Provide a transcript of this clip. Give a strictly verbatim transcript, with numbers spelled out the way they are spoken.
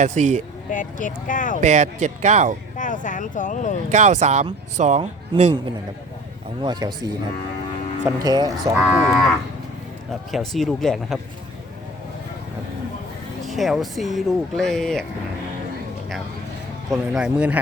สี่ แปดเจ็ดเก้า แปดเจ็ดเก้า เก้าสามสองหนึ่ง เก้าสามสองหนึ่งเป็นนะครับ เอางัวแขวซีนะครับ ฟันแท้สองคู่นะครับครับแขวซีลูกแรกนะครับ ครับ แขวซีลูกแรก นี่ครับ คนหน่อยๆหมื่น